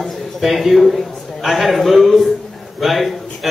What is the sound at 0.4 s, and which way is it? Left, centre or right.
A man's voice, centre.